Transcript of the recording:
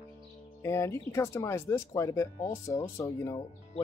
And you can customize this quite a bit also. So, you know, what